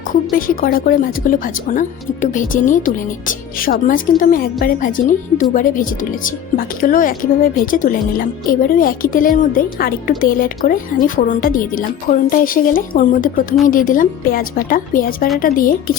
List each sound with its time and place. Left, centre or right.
0.1 s speech: left